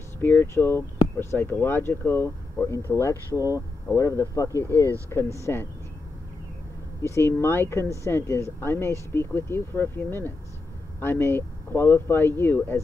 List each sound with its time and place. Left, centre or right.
0.2 s speech: left
7.2 s speech: left